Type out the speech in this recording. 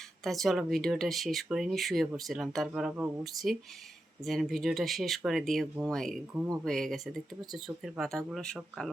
তাই চলো ভিডিওটা শেষ করে নিয়ে শুয়ে পড়ছিলাম, তারপর আবার উঠছি যেন ভিডিওটা শেষ করে দিয়ে ঘুমাই, ঘুমও হয়ে গেছে। দেখতে পাচ্ছ চোখের পাতাগুলো সব কালো।